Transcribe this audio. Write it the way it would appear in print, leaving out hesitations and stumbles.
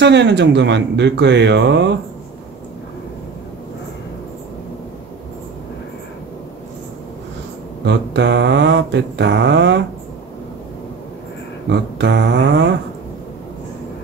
씻어내는 정도만 넣을 거예요. 넣었다 뺐다 넣었다.